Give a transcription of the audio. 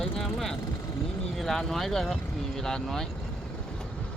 วยงามมากอันนี้มีเวลาน้อยด้วยครับ มีเวลาน้อย